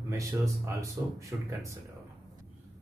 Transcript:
Measures also should consider.